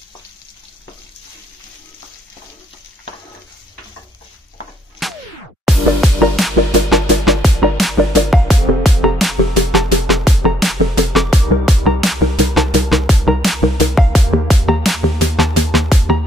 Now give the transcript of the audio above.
(no speech)